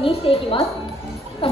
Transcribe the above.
にしていきます。